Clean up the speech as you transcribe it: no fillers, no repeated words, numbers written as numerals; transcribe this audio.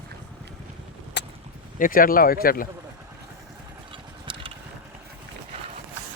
108 लावा, 108ला.